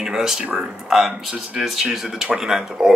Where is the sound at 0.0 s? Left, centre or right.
Centre.